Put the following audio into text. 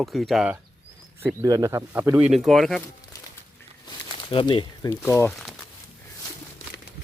ก็คือจะ10 เดือนนะครับเอาไปดูอีกหนึ่งกอนะครับ นะครับนี่หนึ่งกอ